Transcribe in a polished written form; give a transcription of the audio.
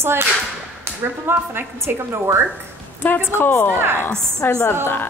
Like rip them off and I can take them to work. That's cool. Snacks. I love that.